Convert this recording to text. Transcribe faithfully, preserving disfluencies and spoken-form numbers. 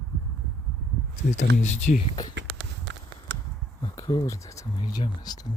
Ty, tam jest dzik. O kurde, to my idziemy stąd.